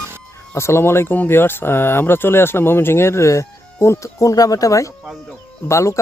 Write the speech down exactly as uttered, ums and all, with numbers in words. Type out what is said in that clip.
আসসালামু আলাইকুম ভিউয়ার্স, আমরা চলে আসলাম ময়মনসিংহের আহ, কোন কোন গ্রাম এটা ভাই? বালুকা।